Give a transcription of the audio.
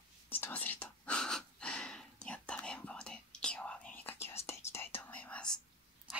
ちょっと忘れた。にあった綿棒で今日は耳かきをしていきたいと思います。は